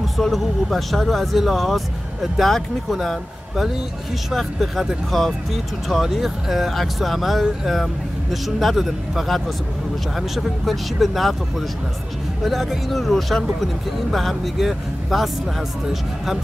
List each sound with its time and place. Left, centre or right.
0.0 s speech: centre
12.4 s speech: centre